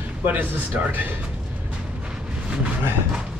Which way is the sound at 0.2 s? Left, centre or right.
Right.